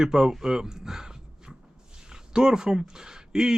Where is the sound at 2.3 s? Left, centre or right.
Centre.